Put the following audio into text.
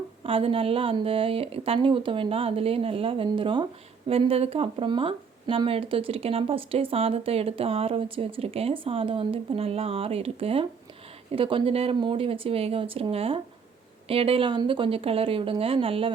அது நல்லா அந்த தண்ணி ஊற்ற வேண்டாம், அதுலேயே நல்லா வெந்துடும். வெந்ததுக்கு அப்புறமா நம்ம எடுத்து வச்சுருக்கேன். நான் ஃபஸ்ட்டே சாதத்தை எடுத்து ஆற வச்சு வச்சுருக்கேன். சாதம் வந்து இப்போ நல்லா ஆறி இருக்குது. இதை கொஞ்ச நேரம் மூடி வச்சு வேக வச்சுருங்க. இடையில வந்து கொஞ்சம் கிளறி விடுங்க. நல்லா.